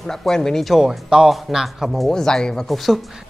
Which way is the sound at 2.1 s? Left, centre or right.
Centre.